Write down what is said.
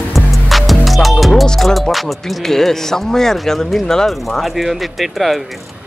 அங்கே rose colour பார்த்தோம், pink செம்மையாக இருக்குது. அந்த மீன் நல்லா இருக்குமா? அது வந்து டெட்ரா. அது.